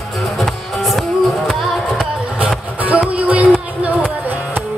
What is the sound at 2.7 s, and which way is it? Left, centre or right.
Music, right.